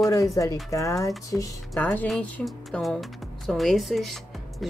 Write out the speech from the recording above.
Alicates, tá, gente? Então, são esses.